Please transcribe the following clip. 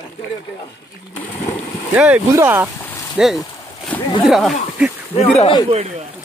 ஏய் குதிரா, டேய் குதிரா குதிரா.